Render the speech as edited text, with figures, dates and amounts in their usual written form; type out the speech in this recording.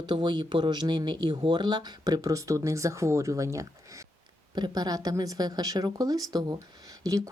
Ротової порожнини і горла при простудних захворюваннях. Препаратами з веха широколистого.